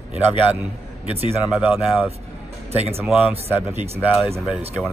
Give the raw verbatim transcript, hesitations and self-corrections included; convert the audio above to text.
You know, I've gotten a good season on my belt now. I've taken some lumps, had my peaks and valleys, and ready to just go on.